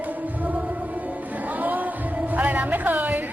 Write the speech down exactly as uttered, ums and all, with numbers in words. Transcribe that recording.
อะไรนะไม่เคย